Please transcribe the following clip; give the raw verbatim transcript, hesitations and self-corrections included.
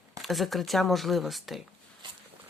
Закриття можливостей.